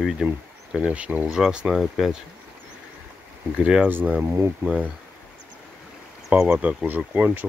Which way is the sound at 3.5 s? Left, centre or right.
Centre.